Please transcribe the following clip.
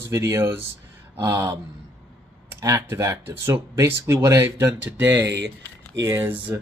Videos active. So basically what I've done today is